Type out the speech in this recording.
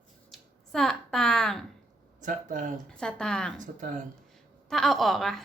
สตางค์ สตางค์ สตางค์ สตางค์ ถ้าเอาออกอะ